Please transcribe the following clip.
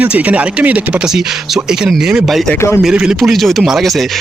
ফেলছি। এখানে আরেকটা মেয়ে দেখতে পাচ্ছি। সো এখানে নেমে ভাই একে আমি মেরে ফেলি, পুলিশ যেহেতু মারা গেছে।